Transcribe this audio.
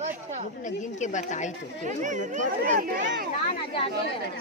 रुक न, गिन के बताई तो।